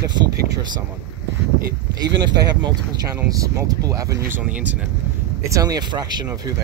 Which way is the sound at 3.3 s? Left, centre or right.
Right.